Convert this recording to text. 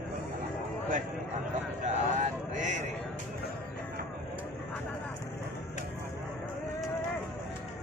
Weh, dan.